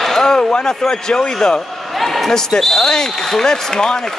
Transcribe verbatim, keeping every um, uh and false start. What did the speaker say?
Oh, why not throw at Joey though? Missed it. Oh, and clips Monica.